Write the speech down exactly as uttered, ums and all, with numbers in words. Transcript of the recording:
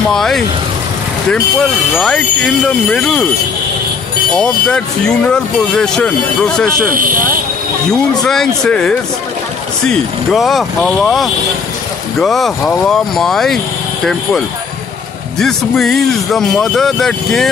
My temple right in the middle of that funeral procession. Procession. Hiuen Tsang says, see, Ga Hawa, Ga Hawa my temple. This means the mother that came.